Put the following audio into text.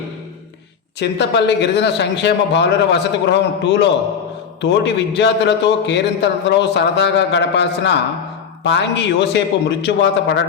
చింతపల్లి గిరిజన సంక్షేమ బాలుర వసతి గృహం 2లో తోటి విద్యార్థులతో కేరింతలతో సరదాగా గడపాల్సిన పాంగి యోసేపు మృత్యువాత పడటం.